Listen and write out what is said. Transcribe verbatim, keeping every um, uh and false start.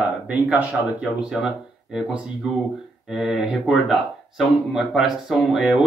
Bem encaixado aqui, a Luciana é, conseguiu é, recordar. São, parece que são é,